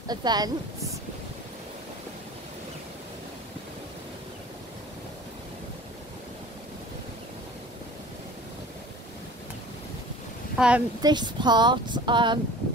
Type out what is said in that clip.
Events. This part